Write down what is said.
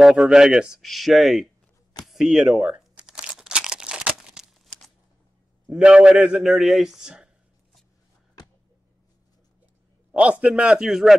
For Vegas, Shea Theodore. No, it isn't, Nerdy Ace. Auston Matthews.